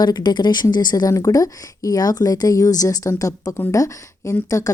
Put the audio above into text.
వారికి డెకరేషన్ చేసేదానికి కూడా ఈ ఆకులు అయితే యూజ్ చేస్తాను తప్పకుండా. ఎంత.